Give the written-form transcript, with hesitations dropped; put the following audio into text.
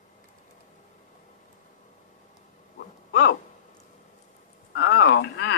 Whoa. Oh,